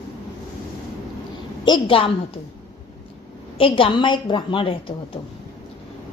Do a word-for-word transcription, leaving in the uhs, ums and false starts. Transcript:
એક ગામ હતું. એ ગામમાં એક બ્રાહ્મણ રહેતો હતો.